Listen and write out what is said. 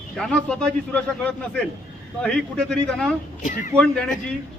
त्यांना स्वतःची सुरक्षा कळत नसेल तर ही कुठेतरी त्यांना शिकवण देण्याची.